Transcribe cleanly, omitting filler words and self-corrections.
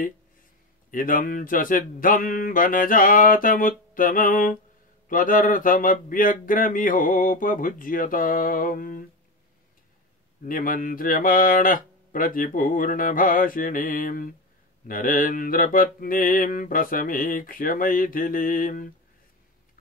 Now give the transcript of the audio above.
इदं च सिद्धं वनजातमुत्तमं त्वदर्थमव्यग्रमिहोपभुज्यताम्। निमन्त्र्यमाणः प्रतिपूर्णभाषिणीं नरेन्द्रपत्नीं प्रसमीक्ष्य मैथिलीम्।